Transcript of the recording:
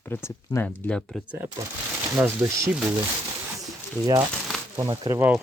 Прицепне для прицепа. У нас дощі були. І я понакривав.